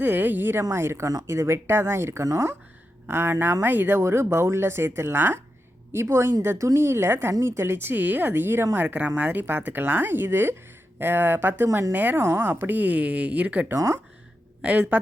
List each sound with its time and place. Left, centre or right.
0.0 s a woman's voice: right
13.7 s speech: right
14.6 s a woman's voice: centre